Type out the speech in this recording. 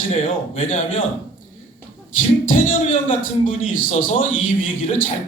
왜냐하면 김태년 의원 같은 분이 있어서 이 위기를 잘